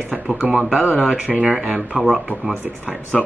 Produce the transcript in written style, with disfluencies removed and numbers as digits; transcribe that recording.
Type Pokemon, battle another trainer, and power up Pokemon 6 times. So